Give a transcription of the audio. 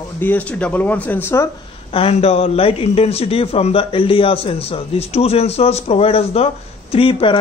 DHT11 sensor and light intensity from the LDR sensor. These two sensors provide us the three